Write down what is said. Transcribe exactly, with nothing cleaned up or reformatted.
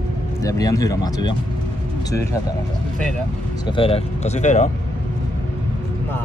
Det blir en hurra meg-tur, ja. Tur heter det kanskje. Feire. Skal feire. Hva skal vi feire?